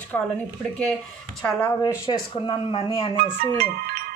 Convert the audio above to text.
కావాలని ఇప్పటికే చాలా వేస్ట్ చేసుకున్నాను మనీ అనేసి.